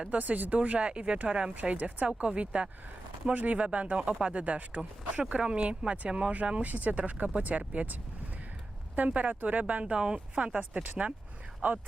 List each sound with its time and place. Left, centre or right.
0.1 s speech: right
1.5 s speech: right
3.3 s speech: right
5.3 s speech: right
6.3 s speech: right
9.0 s speech: right
9.9 s speech: right
11.6 s speech: right